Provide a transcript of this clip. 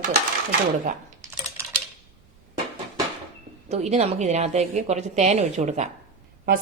ഇട്ട് കൊടുക്കാം. ഇനി നമുക്ക് ഇതിനകത്തേക്ക് കുറച്ച് തേൻ ഒഴിച്ചു കൊടുക്കാം.